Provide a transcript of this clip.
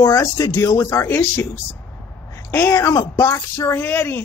For us to deal with our issues. And I'm going to box your head in.